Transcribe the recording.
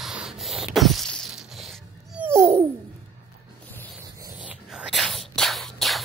Ooh.